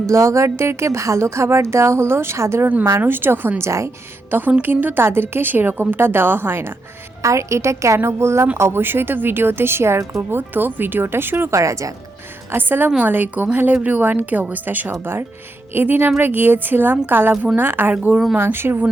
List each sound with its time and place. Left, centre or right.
0.1 s speech: right
3.0 s a woman's voice: right
3.6 s speech: right
4.3 s a woman's voice: right
7.2 s speech: right
8.8 s a woman's voice: right
12.5 s a woman's voice: right
17.3 s a woman's voice: centre
17.6 s a woman's voice: right